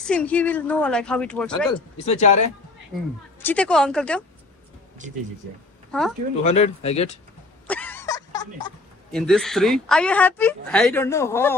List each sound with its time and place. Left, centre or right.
0.0 s speech: centre
2.0 s speech: left
3.3 s speech: centre
5.0 s speech: right
5.9 s speech: centre
6.4 s speech: centre
7.6 s a sound: centre
9.1 s speech: centre